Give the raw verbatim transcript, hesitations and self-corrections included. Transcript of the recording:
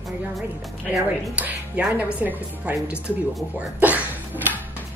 Are y'all ready though? Are y'all ready? Y'all ain't never seen a Christmas party with just two people before.